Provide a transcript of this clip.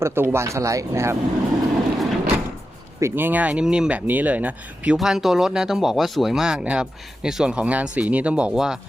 ประตูบานสไลด์นะครับ ปิดง่ายๆ นิ่มๆ แบบนี้เลยนะ ผิวพรรณตัวรถนะต้องบอกว่าสวยมากนะครับ ในส่วนของงานสีนี่ต้องบอกว่า